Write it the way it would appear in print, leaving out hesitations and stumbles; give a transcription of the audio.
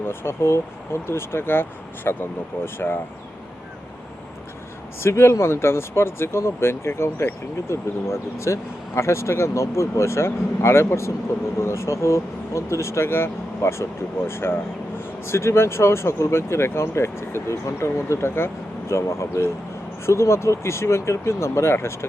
সহ 29 টাকা 57 পয়সা। CBL money transfer যে কোনো ব্যাংক অ্যাকাউন্টে 1 রিঙ্গিতের বিনিময়ে দিচ্ছে 28 টাকা 90 পয়সা, 2.5% প্রণোদনা সহ 29 টাকা 62 পয়সা। সিটি ব্যাংক সহ সকল ব্যাংকের অ্যাকাউন্টে 1 থেকে 2 ঘন্টার মধ্যে টাকা জমা হবে। শুধুমাত্র কৃষি ব্যাংকের পিন নাম্বারে 28 টাকা।